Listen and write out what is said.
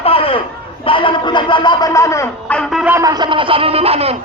Tayo, dahil ang pinaglalaban namin ay hindi lamang sa mga sarili namin.